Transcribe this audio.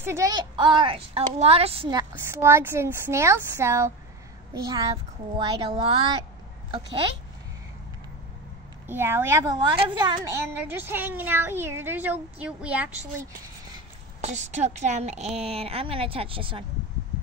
Today are a lot of slugs and snails, so we have quite a lot. Okay. Yeah, we have a lot of them, and they're just hanging out here. They're so cute. We actually just took them, and I'm going to touch this one.